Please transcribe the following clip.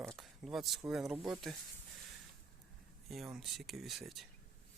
Так, 20 хвилин роботи. І он стільки висить.